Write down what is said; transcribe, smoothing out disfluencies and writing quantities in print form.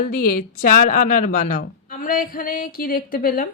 দিয়ে 4 আনার বানাও। আমরা এখানে কি দেখতে পেলাম?